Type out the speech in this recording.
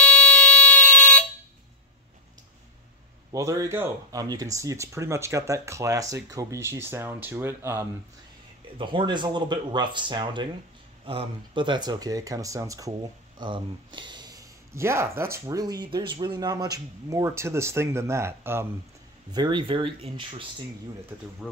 Well, there you go. You can see it's pretty much got that classic Kobishi sound to it. The horn is a little bit rough sounding, but that's okay. It kind of sounds cool. Yeah, there's really not much more to this thing than that. Very, very interesting unit that they're really